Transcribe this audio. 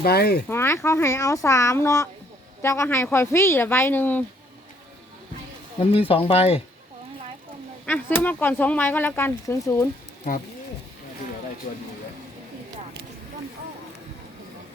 ใบ หอยเขาให้เอาสามเนาะ เจ้าก็ให้คอยฟรีละใบหนึ่ง มันมีสองใบ อ่ะ ซื้อมาก่อนสองใบก็แล้วกัน00 ครับ ได้ตัวดีเลย